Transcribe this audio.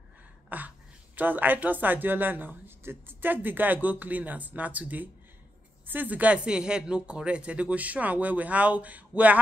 Ah, I trust Adeola now. Take the guy go cleaners now today. Since the guy say him head no correct, they go show am well well how.